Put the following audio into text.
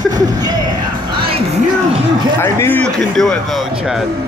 Yeah, I knew you can. I knew you can do it though, Chad.